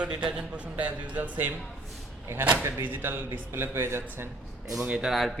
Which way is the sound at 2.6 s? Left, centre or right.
Right.